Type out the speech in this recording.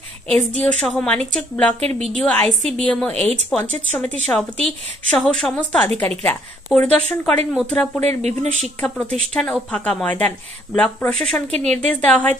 SDO সহ মানিকচক ব্লকের BDO, আইসি, BMO H, panchayat সমিতির সভাপতি সহ সমস্ত আধিকারিকরা। পরিদর্শন করেন মথুরাপুরের বিভিন্ন শিক্ষা প্রতিষ্ঠান ও ফাঁকা ময়দান। ব্লক প্রশাসনকে নির্দেশ দেওয়া হয়।